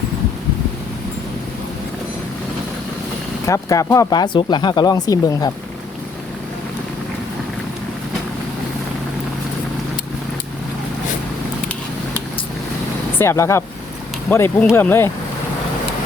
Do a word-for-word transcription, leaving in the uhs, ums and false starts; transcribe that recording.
ครับกะพ่อปลาสุกแล้วเราก็ลองซิมเบิ่งครับ แซ่บแล้วครับ บ่ได้ปรุงเพิ่มเลย